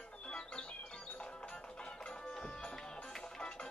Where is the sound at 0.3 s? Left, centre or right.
Left.